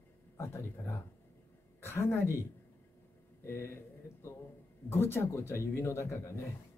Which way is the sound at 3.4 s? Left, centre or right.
Left.